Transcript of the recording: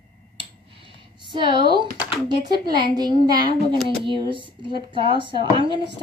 So get to blending. Now we're going to use lip gloss. So I'm going to start.